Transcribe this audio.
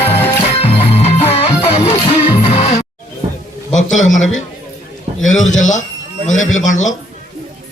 భక్తులకు మనవి. ఏలూరు జిల్లా ముదినేపల్లి మండలం.